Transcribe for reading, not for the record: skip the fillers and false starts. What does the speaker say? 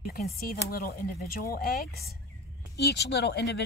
You can see the little individual eggs. Each little individual